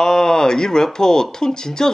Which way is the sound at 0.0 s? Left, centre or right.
Centre.